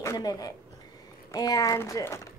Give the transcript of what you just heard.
In a minute. And